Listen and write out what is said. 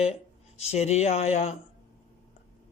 ശരിയായ.